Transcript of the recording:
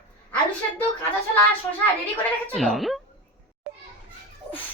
আলু সেদ্ধ, কাঁচা ছোলা আর শসা রেডি করে রেখেছো তো?